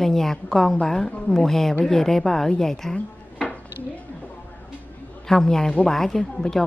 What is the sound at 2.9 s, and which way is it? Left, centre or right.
Dishes, left.